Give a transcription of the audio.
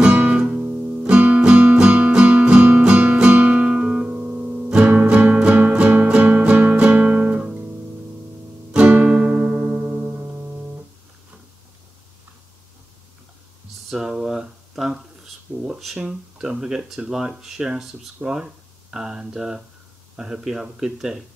So thanks for watching. Don't forget to like, share and subscribe, and I hope you have a good day.